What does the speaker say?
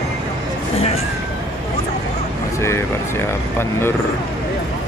Masih persiapan, lur.